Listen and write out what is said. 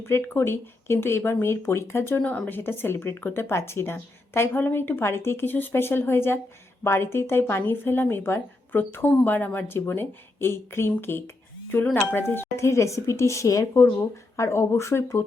Celebrate করি, কিন্তু এবার মেয়ের পরীক্ষার জন্য আমরা সেটা সেলিব্রেট করতে পারছি না। তাই ভাবলাম একটু বাড়িতেই কিছু স্পেশাল হয়ে যাক। বাড়িতেই তাই বানিয়ে ফেললাম এবার প্রথমবার আমার জীবনে এই ক্রিম কেক। চলুন আপনাদের সাথে রেসিপিটি শেয়ার করব। আর অবশ্যই।